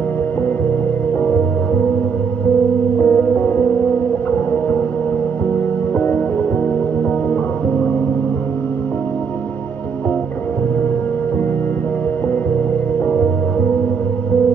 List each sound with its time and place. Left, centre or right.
3.0 s music: left
5.9 s music: left